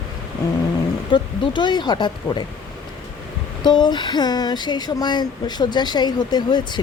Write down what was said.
দুটোই হঠাৎ করে। তো সেই সময় শয্যাশায়ী হতে হয়েছিল।